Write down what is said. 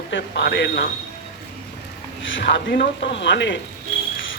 হতে পারে না। স্বাধীনতা মানে।